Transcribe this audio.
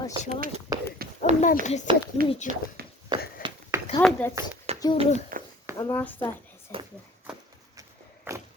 Yavaş yavaş. Ama ben pes etmeyeceğim. Kaybet. Yorul. Ama asla pes etme.